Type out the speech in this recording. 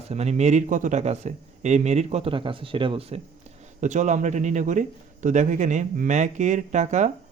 মানে মেরির কত টাকা আছে, এই মেরির কত টাকা আছে সেটা বলছে। তো চলো আমরা এটা নির্ণয় করি। তো দেখো এখানে ম্যাকের টাকা।